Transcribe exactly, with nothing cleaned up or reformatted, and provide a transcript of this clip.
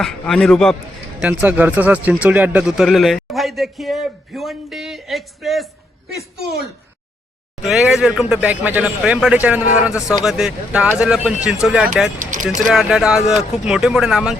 आणि रुबाब त्यांचा घरचा साज चिंचोली अड्ड्यात उतरलेला आहे. भाई देखिए, भिवंडी एक्सप्रेस पिस्तूल. तर hey guys, welcome to back my channel, Prem Patil channel. तुम्हा सर्वांचं स्वागत आहे. तर आज आलो आपण चिंचोली अड्ड्यात. चिंचोली अड्ड्यात आज खूप मोठे मोठे नामांकित.